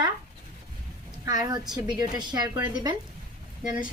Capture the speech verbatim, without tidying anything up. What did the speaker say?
আর হচ্ছে ভিডিওটা শেয়ার করে দিবেন যেন।